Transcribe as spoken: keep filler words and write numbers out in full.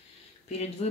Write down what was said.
Перед